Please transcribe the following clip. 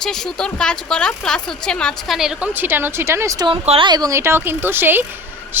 সুতোর কাজ করা, প্লাস হচ্ছে মাঝখানে এরকম ছিটানো ছিটানো স্টোন করা, এবং এটাও কিন্তু সেই।